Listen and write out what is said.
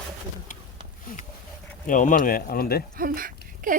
야, 엄마는 왜 안 온대?